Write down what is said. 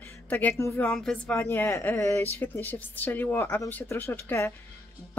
Tak jak mówiłam, wyzwanie świetnie się wstrzeliło, abym się troszeczkę